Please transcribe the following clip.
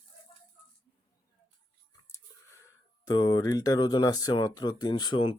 তো রিলটার ওজন আসছে মাত্র 329।